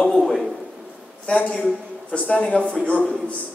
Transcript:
Noble way. Thank you for standing up for your beliefs.